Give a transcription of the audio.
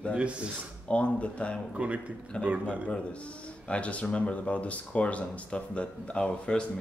That is on the time connecting connect my birthdays. I just remembered about the scores and stuff that our first.